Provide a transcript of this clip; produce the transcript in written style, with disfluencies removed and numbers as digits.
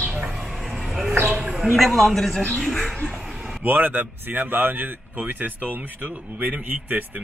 Mide bulandırıcı. Bu arada Sinem daha önce Covid testi olmuştu. Bu benim ilk testim.